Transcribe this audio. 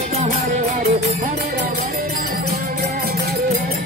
Hare Hare, Hare Ram, Hare Ram, Ram Ram, Hare Hare.